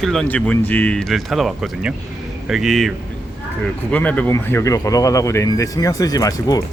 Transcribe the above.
런지 뭔지를 타러 왔거든요. 여기 그 구글맵에 보면 여기로 걸어가라고 돼 있는데 신경 쓰지 마시고.